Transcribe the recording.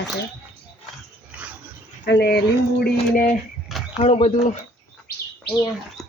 છે અને લીંબુડી ને ઘણું બધું અહીંયા.